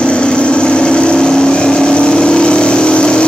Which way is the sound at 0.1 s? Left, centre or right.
Left.